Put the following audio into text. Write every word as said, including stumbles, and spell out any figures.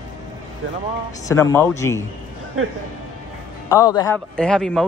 Cinema? Cinemoji. Oh, they have they have emoji.